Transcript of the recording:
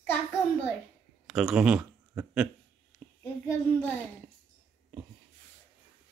Cucumber. Cucumber. Cucumber.